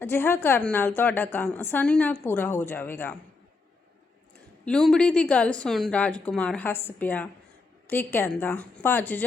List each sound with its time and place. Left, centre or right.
0.0 s a woman's voice: centre
4.6 s a woman's voice: centre